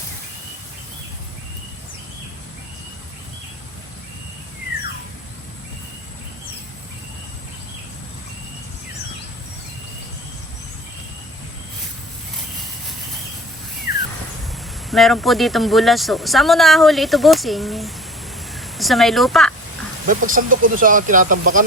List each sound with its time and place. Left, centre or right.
14.8 s speech: centre
20.1 s speech: centre